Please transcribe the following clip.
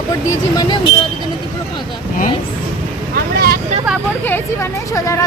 পাপড় দিয়েছি মানে উল্টো রথের জন্য পুরো ফাঁকা। আমরা একটা পাপড় খেয়েছি মানে সোজা।